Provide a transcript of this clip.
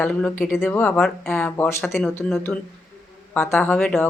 ডালগুলো কেটে দেবো, আবার বর্ষাতে নতুন নতুন পাতা হবে।